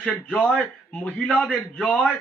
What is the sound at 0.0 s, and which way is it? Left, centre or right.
A man's voice, centre.